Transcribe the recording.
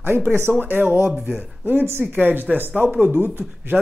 A impressão é óbvia. Antes sequer de testar o produto, já